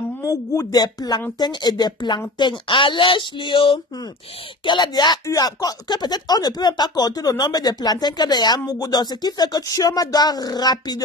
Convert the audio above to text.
Mougou des plantains et des plantains. Allez, Lio, qu'elle a déjà eu, que peut-être on ne peut même pas compter le nombre de plantains qu'elle a à Mougou. Donc, ce qui fait que Chioma doit rapidement.